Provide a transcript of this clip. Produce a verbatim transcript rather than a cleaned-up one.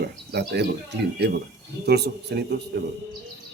दात हे बघा, क्लीन. हे बघा, थोडंसं सनी, थोडंसं हे बघा.